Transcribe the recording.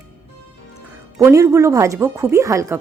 পনিরগুলো ভাজবো খুবই হালকা।